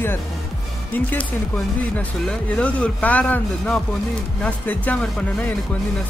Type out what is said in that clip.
இருக்கும். இன்கேஸ் எனக்கு வந்து என்ன சொல்ல ஏதாவது ஒரு பேராக இருந்ததுன்னா அப்போ வந்து நான் ஸ்லெட்ஜ் ஹேமர் பண்ணேன்னா எனக்கு வந்து என்ன.